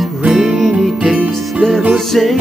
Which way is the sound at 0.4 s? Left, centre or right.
Centre.